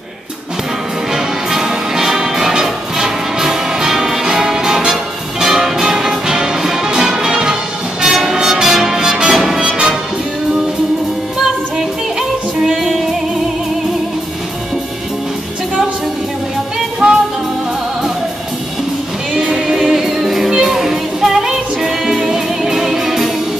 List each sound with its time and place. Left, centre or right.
1.1 s music: centre
12.2 s music: centre
17.0 s music: centre
19.8 s music: centre